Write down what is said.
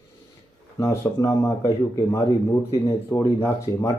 ના સપનામાં કહ્યું કે મારી મૂર્તિને તોડી નાખશે. માટે.